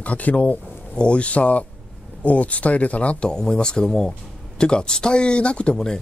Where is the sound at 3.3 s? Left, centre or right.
Centre.